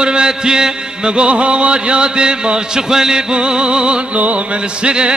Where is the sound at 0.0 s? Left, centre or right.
Right.